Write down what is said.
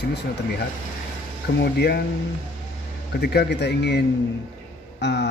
Ini sudah terlihat. Kemudian ketika kita ingin